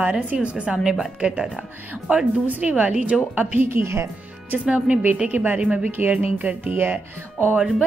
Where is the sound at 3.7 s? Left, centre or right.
Right.